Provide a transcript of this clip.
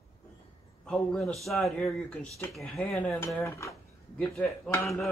Hole in the side here, you can stick your hand in there, get that lined up.